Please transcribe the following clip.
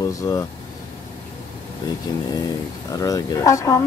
Was a bacon egg. I'd rather get it.